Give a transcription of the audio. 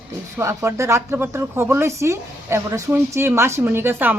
পরে রাত্রে পত্র খবর লইছি, এরপরে শুনছি মাসিমণির কাছে।